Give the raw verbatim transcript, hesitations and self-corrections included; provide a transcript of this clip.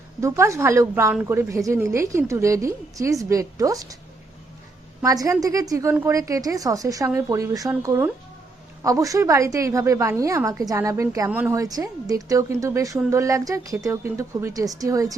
দুপাশ ভালো ব্রাউন করে ভেজে নিলেই কিন্তু ready cheese bread toast. মাঝখান থেকে চিকন করে কেটে সসের সঙ্গে পরিবেশন করুন। অবশ্যই বাড়িতে এইভাবে বানিয়ে আমাকে জানাবেন কেমন হয়েছে। দেখতেও কিন্তু বেশ সুন্দর লাগছে আর খেতেও কিন্তু খুবই টেস্টি হয়েছে।